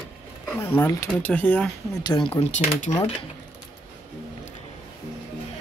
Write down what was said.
My multimeter here, meter in continuity mode.